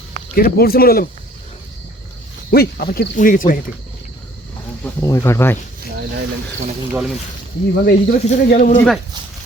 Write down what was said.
কি একটা পড়ছে মনে হলো। ওই আবার কি উড়ে গেছে ভাই থেকে। ও মাই গড ভাই। এই ভাবে এইদিকে কিছু একটা গেল মনে হয়। ভাই।